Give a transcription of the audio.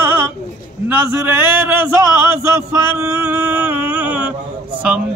नज़रे Raza Zafar.